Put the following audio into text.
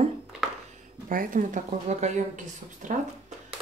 Поэтому такой влагоемкий субстрат.